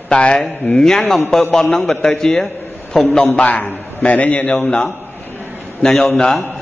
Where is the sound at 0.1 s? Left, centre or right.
Centre.